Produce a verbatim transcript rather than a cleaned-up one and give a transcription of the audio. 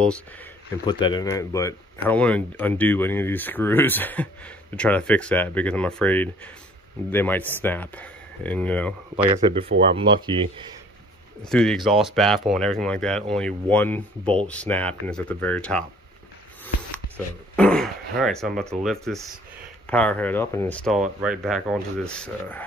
And put that in it, but I don't want to undo any of these screws to try to fix that because I'm afraid they might snap. And you know, like I said before, I'm lucky through the exhaust baffle and everything like that, only one bolt snapped and it's at the very top. So, all right, so I'm about to lift this power head up and install it right back onto this uh,